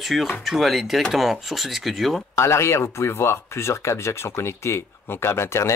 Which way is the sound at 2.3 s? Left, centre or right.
Left.